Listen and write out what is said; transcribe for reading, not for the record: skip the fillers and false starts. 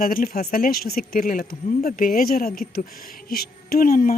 ಅದರಲ್ಲಿ ಫಸಲೇ ಅಷ್ಟು ಸಿಗ್ತಿರಲಿಲ್ಲ. ತುಂಬ ಬೇಜಾರಾಗಿತ್ತು. ಇಷ್ಟು ನಾನು.